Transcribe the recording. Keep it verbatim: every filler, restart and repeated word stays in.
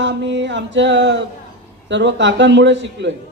आम्ही आमच्या सर्व काकांमुळे शिकलोय.